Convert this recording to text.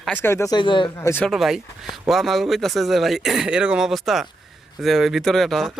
আজকে হইতেছে ওই যে ওই ছোট ভাই, ও আমাকে কইতাছে যে ভাই এরকম অবস্থা যে ওই ভিতরে একটা।